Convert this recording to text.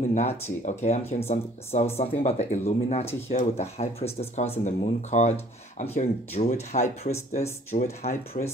Illuminati, okay? I'm hearing something about the Illuminati here with the High Priestess cards and the Moon card. I'm hearing Druid High Priestess, Druid High Priest.